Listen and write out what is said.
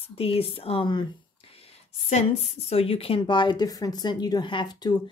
These scents, so you can buy a different scent. You don't have to